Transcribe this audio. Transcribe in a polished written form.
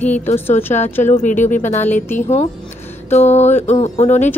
तो सोचा चलो वीडियो भी बना लेती हूँ। तो उन्होंने जो